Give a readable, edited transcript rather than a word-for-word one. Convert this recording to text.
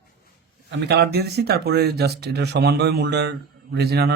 আমি কালার দিয়ে দিছি, তারপরে জাস্ট এটা সমানভাবে মোল্ডার রেজিন আনার।